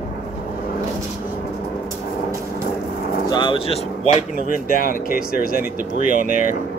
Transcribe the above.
So I was just wiping the rim down in case there was any debris on there.